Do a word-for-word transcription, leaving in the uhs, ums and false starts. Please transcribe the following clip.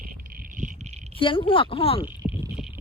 เสียงหวกฮ้อง